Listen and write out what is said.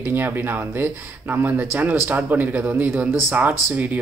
அப்படின்னா வந்து நம்ம இந்த சேனலை ஸ்டார்ட் பண்ணியிருக்கிறது வந்து இது வந்து ஷார்ட்ஸ் வீடியோ.